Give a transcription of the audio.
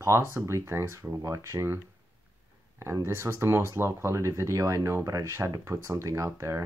Possibly thanks for watching. And this was the most low quality video I know, but I just had to put something out there.